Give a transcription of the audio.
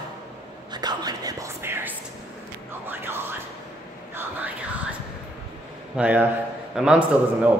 I got my nipples pierced. Oh my god. Oh my god. My mom still doesn't know.